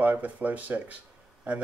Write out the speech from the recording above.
with Flow 6, and